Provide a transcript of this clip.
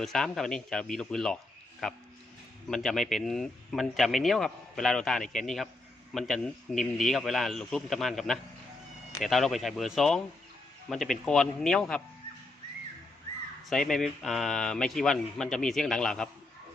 อร์3ครับอันนี้จะบีลูกปืนหล่อครับ มันจะไม่เหนียวครับ เวลาเราทาในแกนนี้ครับ มันจะนิ่มดีครับเวลาลูกสูบทำงานครับนะ แต่ถ้าเราไปใช้เบอร์2มันจะเป็นก้อนเหนียวครับ ใช้ไม่กี่วันมันจะมีเสียงดังหล่ะครับ